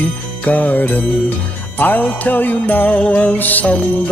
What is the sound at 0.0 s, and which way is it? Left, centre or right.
Music, left.